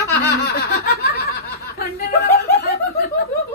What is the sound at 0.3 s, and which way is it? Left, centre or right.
Laughter, left.